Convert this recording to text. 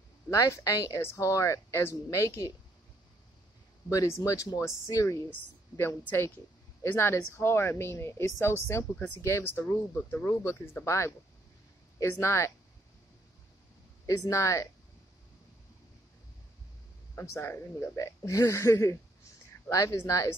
Life ain't as hard as we make it, but it's much more serious than we take it. It's not as hard, meaning it's so simple because he gave us the rule book. The rule book is the Bible. It's not, I'm sorry, let me go back. Life is not as